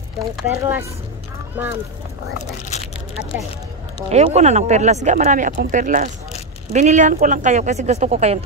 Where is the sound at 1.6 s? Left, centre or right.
Centre.